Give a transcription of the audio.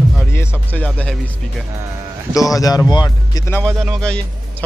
और ये सबसे ज़्यादा हैवी स्पीकर 2000 वाट। कितना वजन होगा ये?